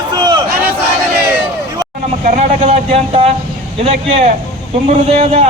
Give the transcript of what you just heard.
ನಮ್ಮ ಕರ್ನಾಟಕದಾದ್ಯಂತ ಇದಕ್ಕೆ ತುಂಬ ಹೃದಯದ.